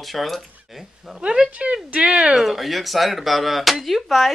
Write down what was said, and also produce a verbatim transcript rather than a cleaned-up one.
Charlotte? Hey, not a What did you do? Are you excited about uh? Did you buy